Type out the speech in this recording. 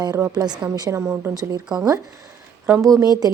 ரூபா plus commission அமௌண்ட்டுன்னு சொல்லியிருக்காங்க. ரொம்பவுமே.